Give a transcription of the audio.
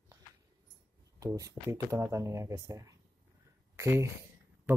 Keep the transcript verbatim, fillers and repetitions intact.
Tuh seperti itu tanda-tandanya guys ya. Oke.